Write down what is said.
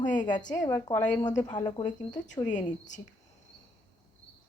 হয়ে গেছে। এবার কড়াইয়ের মধ্যে ভালো করে কিন্তু ছড়িয়ে নিচ্ছি।